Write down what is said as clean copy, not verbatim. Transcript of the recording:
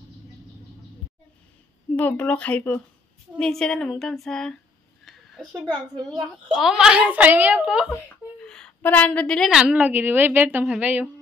Bo vlog khai bo. Ni channel mung tamsa? Oh ma, saimya bo. Brand dile nano logi riwi ber tong phai baio.